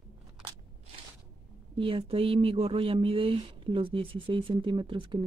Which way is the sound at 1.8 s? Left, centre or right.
Right.